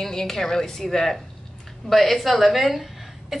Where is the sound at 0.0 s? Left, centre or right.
Centre.